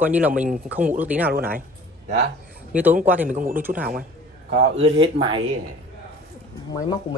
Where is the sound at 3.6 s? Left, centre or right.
Centre.